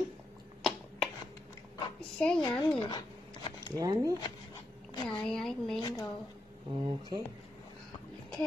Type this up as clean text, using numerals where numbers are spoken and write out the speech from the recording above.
So yummy. Yummy? Yeah, I like mango. Okay.